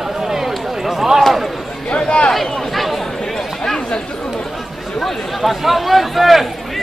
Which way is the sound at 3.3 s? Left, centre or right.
Centre.